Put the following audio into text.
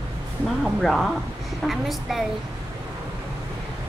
Nó không rõ. I miss Daddy.